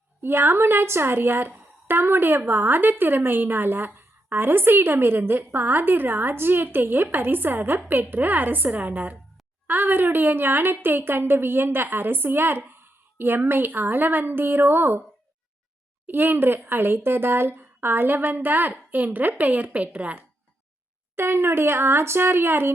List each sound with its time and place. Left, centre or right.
0.2 s a woman's voice: right
16.0 s a woman's voice: right
21.2 s a woman's voice: right